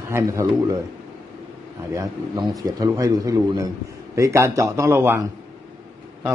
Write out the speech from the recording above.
ให้มันทะลุเลย เดี๋ยวลองเสียบทะลุให้ดูสักรูหนึ่งในการเจาะต้องระวัง